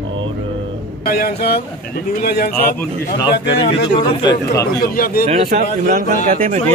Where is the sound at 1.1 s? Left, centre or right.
Left.